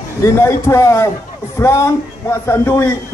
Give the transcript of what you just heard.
Ninaitwa Frank Mwasandui.